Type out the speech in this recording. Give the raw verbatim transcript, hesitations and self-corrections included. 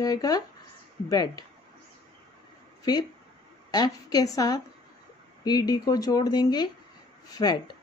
जाएगा बेड। फिर एफ के साथ ई डी को जोड़ देंगे, फेड।